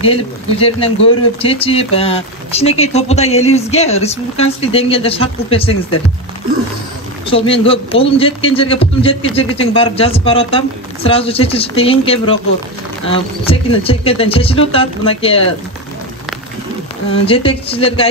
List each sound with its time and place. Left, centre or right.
0.0 s speech: centre
7.2 s speech: centre
17.1 s speech: centre